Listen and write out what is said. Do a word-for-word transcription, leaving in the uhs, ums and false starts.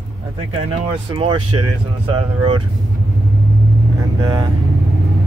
I think I know where some more shit is on the side of the road. And uh,